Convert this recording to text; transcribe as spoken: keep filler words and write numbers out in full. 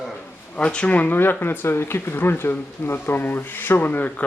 А чому? Ну як вони це, які підґрунтя на тому, що вони кажуть?